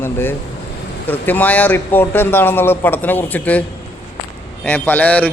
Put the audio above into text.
കൃത്യമായ റിപ്പോർട്ട് എന്താണെന്നുള്ളത് പടത്തിനെ കുറിച്ചിട്ട് പല.